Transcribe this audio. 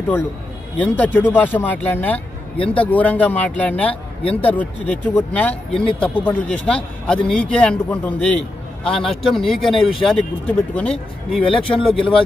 వాళ్ళు ఎంత చెడు భాష మాట్లాడినా, ఎంత ఘోరంగా మాట్లాడినా, ఎంత రెచ్చగొట్టినా, ఎన్ని తప్పు పనులు చేసినా అది నీకే అంటుకుంటుంది. ఆ నష్టం నీకనే విషయాన్ని గుర్తుపెట్టుకుని నీవు ఎలక్షన్లో గెలవాలి.